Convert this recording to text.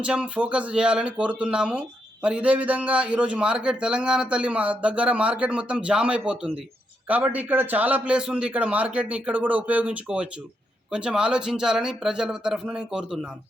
కొంచెం ఫోకస్ చేయాలని కోరుతున్నాము. మరి ఇదే విధంగా ఈరోజు మార్కెట్ తెలంగాణ తల్లి మా దగ్గర మార్కెట్ మొత్తం జామ్ అయిపోతుంది. కాబట్టి ఇక్కడ చాలా ప్లేస్ ఉంది, ఇక్కడ మార్కెట్ని ఇక్కడ కూడా ఉపయోగించుకోవచ్చు. కొంచెం ఆలోచించాలని ప్రజల తరఫున నేను కోరుతున్నాను.